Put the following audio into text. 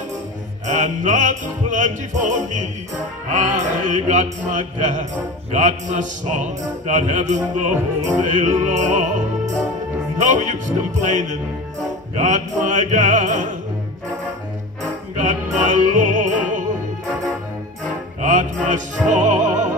And not plenty for me. I got my gal, got my song, got heaven the whole day long. No use complaining. Got my gal, got my Lord, got my song.